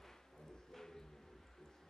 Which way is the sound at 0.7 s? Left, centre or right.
Centre.